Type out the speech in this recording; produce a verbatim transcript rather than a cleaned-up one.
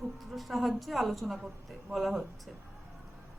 সূত্রের সাহায্যে আলোচনা করতে বলা হচ্ছে।